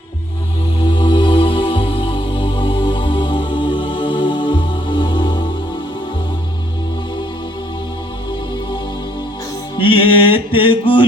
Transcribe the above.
ఏ తెగులు.